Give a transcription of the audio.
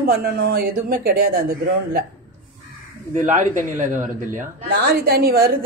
பண்ணணும் எதுவுமே கிடையாது அந்த கிரவுண்டில். இது லாரி தண்ணியெல்லாம் எதுவும் வருது இல்லையா? லாரி தண்ணி வருது.